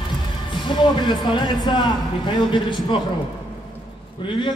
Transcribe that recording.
Слово предоставляется Михаилу Дмитриевичу Прохорову. Привет.